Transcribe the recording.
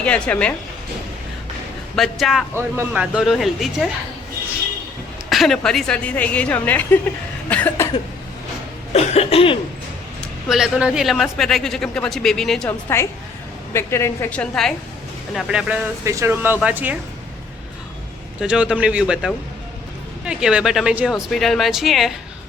ગયા છે અમે. બચ્ચા ઓર મમ્મા દોનો હેલ્ધી છે અને ફરી શરદી થઈ ગઈ છે અમને. બોલાતો નથી એટલે માસ્ક પહેરી રાખ્યું છે, કેમ કે પછી બેબીને જમ્સ થાય, બેક્ટેરિયા ઇન્ફેક્શન થાય. અને આપણે આપણા સ્પેશિયલ રૂમમાં ઊભા છીએ. તો જો તમને વ્યૂ બતાવું કહેવાય, બટ અમે જે હોસ્પિટલમાં છીએ.